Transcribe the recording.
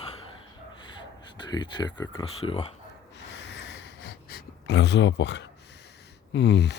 Дивіться, яка красива. А запах.